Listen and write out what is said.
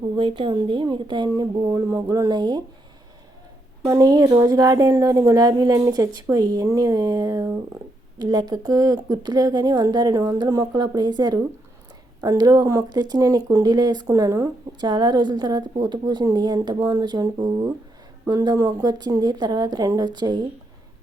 పువ్వు అయితే ఉంది, మిగతా అన్ని బోల్డు మొగ్గలు ఉన్నాయి. మన ఈ రోజ్ గార్డెన్లోని గులాబీలన్నీ చచ్చిపోయి ఎన్ని లెక్కకు గుర్తులేవు కానీ 100-200 మొక్కలు అప్పుడు వేశారు. అందులో ఒక మొక్క తెచ్చి నేను ఈ కుండీలో వేసుకున్నాను. చాలా రోజుల తర్వాత పూత పూసింది. ఎంత బాగుందో చూడండి పువ్వు. ముందు మొగ్గ వచ్చింది, తర్వాత రెండు వచ్చాయి.